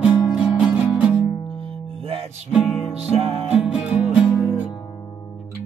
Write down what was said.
That's me inside your head.